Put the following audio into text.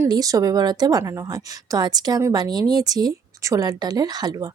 শবে বরাতে বানানো হয়। তো আজকে আমি বানিয়ে নিয়েছি ছোলার ডালের হালুয়া।